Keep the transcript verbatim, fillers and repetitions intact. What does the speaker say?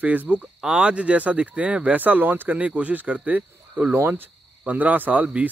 Facebook आज जैसा दिखते हैं वैसा लॉन्च करने की कोशिश करते तो लॉन्च पंद्रह साल बीस।